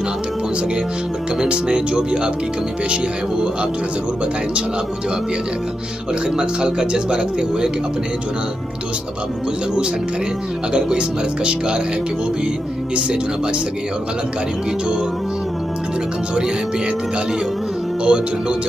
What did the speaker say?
आप तक पहुँच सके। और कमेंट्स में जो भी आपकी कमी पेशी है वो आप जो है ज़रूर बताएं, इंशाअल्लाह आपको जवाब दिया जाएगा। और खिदमत खल्क का जज्बा रखते हुए कि अपने जो ना दोस्त अहबाबों को ज़रूर सेंड करें, अगर कोई इस मर्ज़ का शिकार है कि वो भी इससे जो ना बच सकें। और गलत कारियों की जो ना कमज़ोरियाँ हैं, बेएतदाली और जो।